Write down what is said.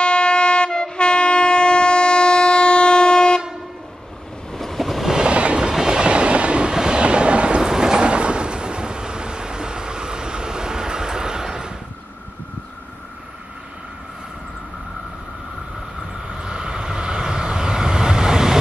(no speech)